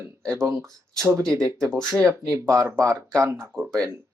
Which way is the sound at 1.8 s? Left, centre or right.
Right.